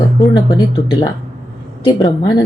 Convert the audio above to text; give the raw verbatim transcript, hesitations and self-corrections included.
पूर्णपणे तुटला. ते ब्रह्मानंद.